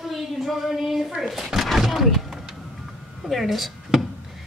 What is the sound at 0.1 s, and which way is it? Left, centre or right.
A woman's voice, centre.